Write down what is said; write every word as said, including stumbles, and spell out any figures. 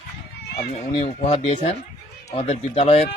আপনি উনি উপহার দিয়েছেন আমাদের বিদ্যালয়ের।